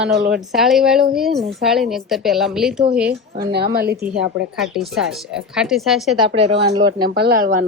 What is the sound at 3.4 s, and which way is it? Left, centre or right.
Speech, right.